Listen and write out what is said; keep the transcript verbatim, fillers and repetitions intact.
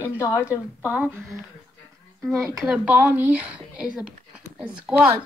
In the heart of Bon, Bonnie is a, a squad.